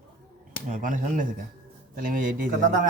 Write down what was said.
হ্যাঁ, পানি সামনে থেকে তাহলে আমি এটাই দাদা।